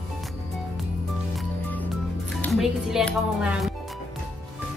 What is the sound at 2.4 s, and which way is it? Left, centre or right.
Speech, centre.